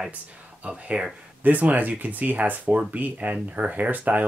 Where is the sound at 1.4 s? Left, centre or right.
Right.